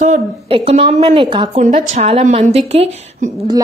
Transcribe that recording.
So ఎకనామీనే కాకుండా చాలా మందికి.